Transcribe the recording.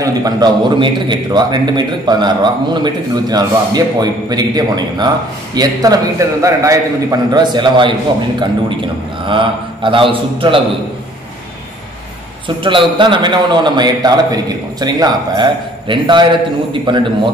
112 ரூபா, ஒரு மீட்டருக்கு 8 ரூபா, 2 மீட்டருக்கு 16 ரூபா, 3 மீட்டருக்கு 24 ரூபா, அப்படியே போய் பெருக்கிட்டே போனீங்கன்னா எத்தனை மீட்டர் இருந்தால் 2112 ரூபா செலவாயிருக்கும் அப்படின்னு கண்டுபிடிக்கணும்னா, அதாவது சுற்றளவுக்கு தான் நம்ம என்ன பண்ணுவோம், நம்ம 8ஆல பெருக்கிருக்கோம். சரிங்களா? அப்போ 2112.